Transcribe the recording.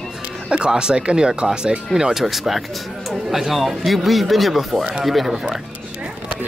A classic, a New York classic. You know what to expect. I don't. We've been here before. You've been here before.